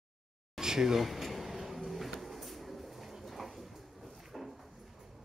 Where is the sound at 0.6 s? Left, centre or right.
Centre.